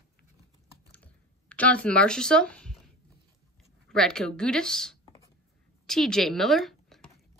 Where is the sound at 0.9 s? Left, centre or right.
Centre.